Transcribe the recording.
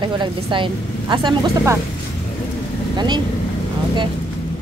Pareho lang design. Asa mo gusto pa? Kani? Okay.